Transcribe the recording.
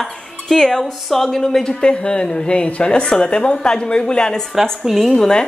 Que é o Sogno Mediterrâneo, gente. Olha só, dá até vontade de mergulhar nesse frasco lindo, né?